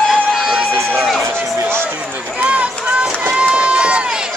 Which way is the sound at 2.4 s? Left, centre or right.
Right.